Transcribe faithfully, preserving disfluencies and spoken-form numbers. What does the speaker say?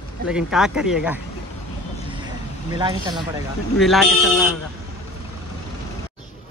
लेकिन क्या करिएगा, मिला के चलना पड़ेगा, मिला के चलना होगा।